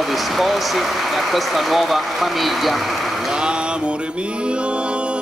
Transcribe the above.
Nuovi sposi e a questa nuova famiglia. L'amore mio.